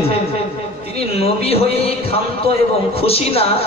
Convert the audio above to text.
তিনি নবী হয়ে ক্ষান্ত এবং খুশি না।